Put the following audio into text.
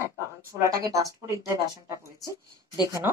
ছোলাটাকে dust করে এইটা বেসনটা করেছি, দেখে নাও।